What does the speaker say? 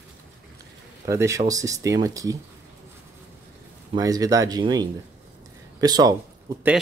Para deixar o sistema aqui mais vedadinho ainda. Pessoal, o teste.